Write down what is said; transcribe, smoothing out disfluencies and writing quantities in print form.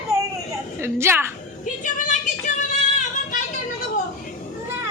যা। কিচ্ছু হবে না, কিচ্ছু হবে না, আবার কালকে এনে দেবো।